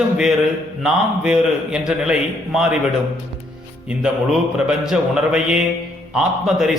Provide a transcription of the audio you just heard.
வேறு நாம் வேறு என்ற நிலை மாறிவிடும். இந்த முழு பிரபஞ்ச உணர்வையே ஆத்ம.